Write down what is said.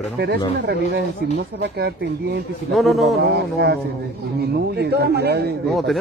Pero es una realidad, es decir, no se va a quedar pendiente si la curva baja, se disminuye la cantidad de No, tenemos.